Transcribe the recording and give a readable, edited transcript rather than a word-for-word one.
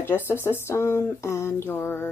Digestive system and your